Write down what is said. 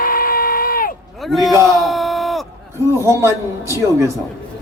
우리가 그 험한 지역에서.